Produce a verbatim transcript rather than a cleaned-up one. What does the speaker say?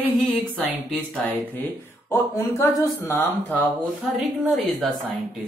ही एक साइंटिस्ट आए थे और उनका जो नाम था वो था रिगनर is the scientist.